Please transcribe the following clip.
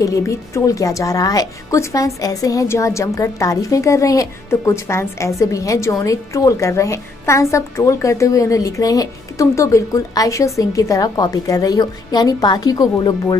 के लिए भी ट्रोल किया जा रहा है। कुछ फैंस ऐसे हैं जहां जमकर तारीफें कर रहे हैं, तो कुछ फैंस ऐसे भी हैं जो उन्हें ट्रोल कर रहे हैं। फैंस अब ट्रोल करते हुए उन्हें लिख रहे हैं कि तुम तो बिल्कुल आयशा सिंह की तरह कॉपी कर रही हो, यानी पाखी को वो लोग बोल।